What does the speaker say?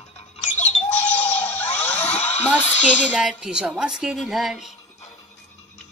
Maskeliler, pijamaskeliler.